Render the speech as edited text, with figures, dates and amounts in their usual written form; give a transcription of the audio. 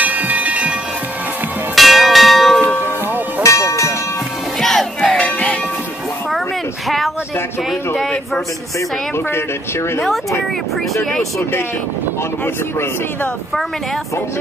Furman Paladin Game Day versus Samford Military Appreciation Day. As you can see, the Furman F.